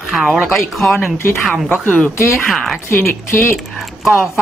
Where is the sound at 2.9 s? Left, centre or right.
Left.